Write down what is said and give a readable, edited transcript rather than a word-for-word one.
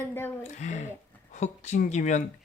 만들어볼게요. 흑진기면.